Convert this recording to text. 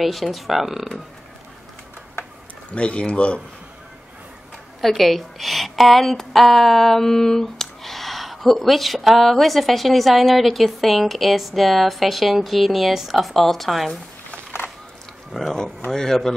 Inspirations from? Making love. Okay, and who is the fashion designer that you think is the fashion genius of all time? Well, I happen